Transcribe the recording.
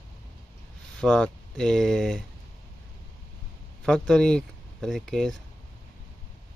Factory, parece que es.